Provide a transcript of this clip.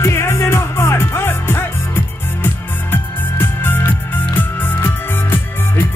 Die Hände nochmal. Hey, hey.